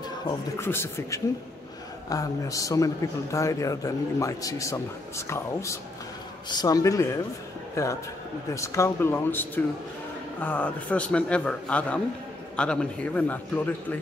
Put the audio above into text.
Of the crucifixion, and there's so many people died here, then you might see some skulls. Some believe that the skull belongs to the first man ever, Adam and Eve, and applaudedly.